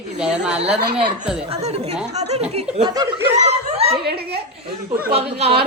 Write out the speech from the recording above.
ഇല്ല, നല്ലതന്നെ എടുത്തത്. ഉപ്പാക്ക് കാർ.